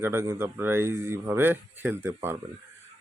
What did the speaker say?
কিন্তু আপনারা ইজিভাবে খেলতে পারবেন।